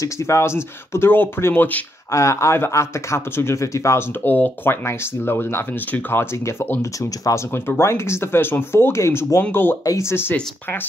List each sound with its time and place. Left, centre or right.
0.0 s speech: left
2.0 s speech: left
4.2 s speech: left
6.3 s speech: left
7.5 s speech: left
9.5 s speech: left
9.8 s speech: left